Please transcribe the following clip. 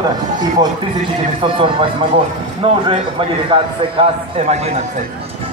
И по 1948 год, но уже в модификации КАЗ-М11.